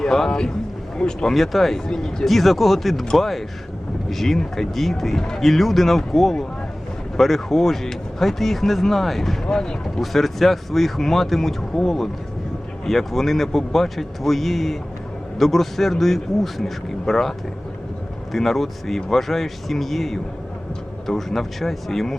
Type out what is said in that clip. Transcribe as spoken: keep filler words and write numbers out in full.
Кохати. Пам'ятай, ті, за кого ти дбаєш, жінка, діти і люди навколо, перехожі, хай ти їх не знаєш, у серцях своїх матимуть холод, як вони не побачать твоєї добросердої усмішки, брате. Ти народ свій вважаєш сім'єю, тож навчайся йому.